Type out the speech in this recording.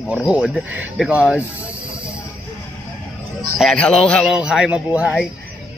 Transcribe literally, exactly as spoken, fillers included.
Neighborhood because ayan, hello, hello, hi, mabuhay.